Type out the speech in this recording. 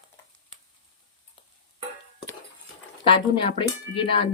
કાજુને આપણે ઘીના